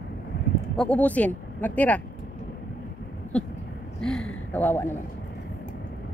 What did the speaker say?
Huwag ubusin. Magtira. Kawawa naman.